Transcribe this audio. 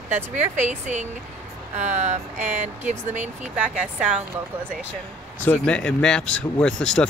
That's rear-facing and gives the main feedback as sound localization. So it maps where the stuff